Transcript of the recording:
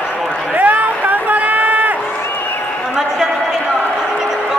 レオン頑張れ。町田に来ての初めてのゴ